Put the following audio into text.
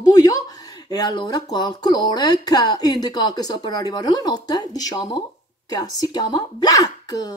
Buio. E allora qual colore che indica che sta per arrivare la notte, diciamo che si chiama black.